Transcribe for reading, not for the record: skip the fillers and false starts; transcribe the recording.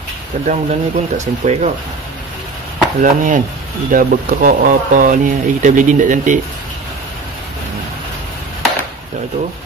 Kadang benda ni pun tak sempoi kak. Dalam ni kan, dia dah berkerak apa ni, kita bleeding tak cantik. Tak tu.